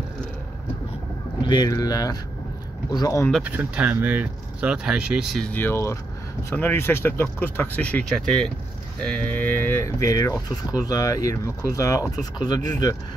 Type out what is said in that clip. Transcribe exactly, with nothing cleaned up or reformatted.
Verirlər. Uca onda bütün təmir, zat, hər şey sizliyə olur. Sonra yüz səksən doqquz taksi şirkəti e, verir otuz kuza, iyirmi kuza, otuz kuza düzdür.